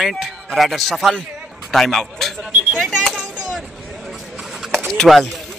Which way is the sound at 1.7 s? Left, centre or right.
Centre.